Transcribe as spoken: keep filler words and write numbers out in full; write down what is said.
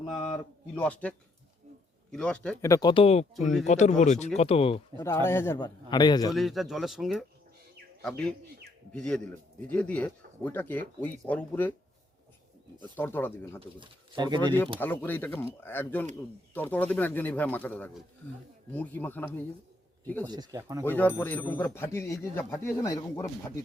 আপনার kilo আষ্টেক, kilo আষ্টেক। এটা কত কতর চল্লিশ লিটার জলের বরজ? সঙ্গে। কত? ওটা আড়াই হাজার বার। আড়াই হাজার। চল্লিশ লিটার জলের সঙ্গে আপনি ভিজিয়ে দিলেন, ভিজিয়ে দিয়ে ওইটাকে ওই ওর উপরে তরতরা দিবেন হাতে করে, তরতরা দিয়ে ভালো করে এটাকে একজন তরতরা দিবেন, একজন এইভাবে মাখাতে থাকবেন, মুরগি মাখানা হয়ে যাবে। ঠিক আছে, হয়ে যাওয়ার পরে এরকম করে ভাটি, এই যে যা ভাটি আছে না, এরকম করে ভাটি।